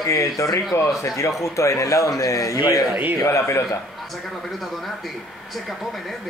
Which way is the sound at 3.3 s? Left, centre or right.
Left.